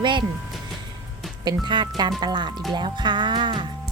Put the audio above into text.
ว่น เป็นทาสการตลาดอีกแล้วค่ะ